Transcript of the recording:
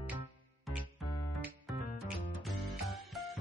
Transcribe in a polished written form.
(no speech)